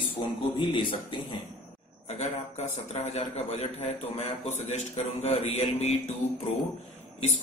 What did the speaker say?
इस फोन को भी ले सकते हैं। अगर आपका 17,000 का बजट है तो मैं आपको सजेस्ट करूंगा Realme 2 Pro। इस